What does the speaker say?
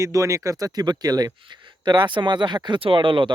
2 एकरचा ठिबक केलं आहे. तर असं माझा हा खर्च वाढवला होता.